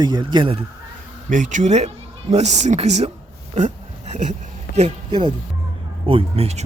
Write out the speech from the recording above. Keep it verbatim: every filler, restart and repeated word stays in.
Gel gel hadi. Mehcure, nasılsın kızım? Gel gel hadi. Oy Mehcure.